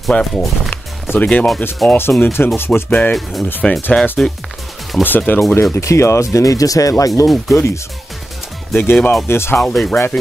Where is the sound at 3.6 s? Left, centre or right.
Centre.